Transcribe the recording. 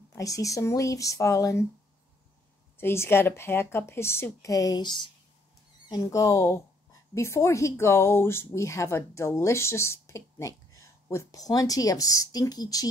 I see some leaves falling. So he's got to pack up his suitcase and go. Before he goes, we have a delicious picnic with plenty of stinky cheese.